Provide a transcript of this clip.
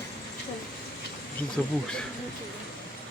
Вже забувся.